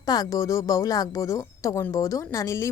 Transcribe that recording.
ಆಗ್ಬೋದು, ಬೌಲ್ ಆಗ್ಬೋದು, ತೊಗೊಳ್ಬೋದು. ನಾನಿಲ್ಲಿ.